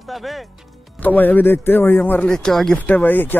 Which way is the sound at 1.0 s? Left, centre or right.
Left.